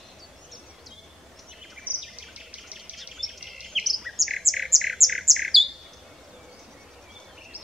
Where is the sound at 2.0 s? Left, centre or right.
Centre.